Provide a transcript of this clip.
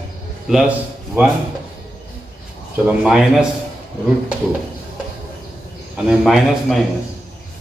Plus one, ચલો, minus √2 અને minus minus.